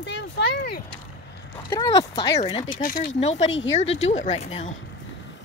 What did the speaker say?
They have a fire in it. They don't have a fire in it because there's nobody here to do it right now.